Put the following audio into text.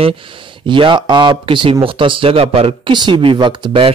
या आप किसी मुख्तस जगह पर किसी भी वक्त बैठ।